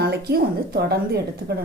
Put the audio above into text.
நாளைக்கு வந்து தொடர்ந்து எடுத்துக்கிடணும்.